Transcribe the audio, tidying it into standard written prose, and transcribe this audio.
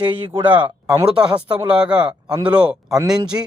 చేయి కూడా అమృతహస్తములాగా అందులో అందించి.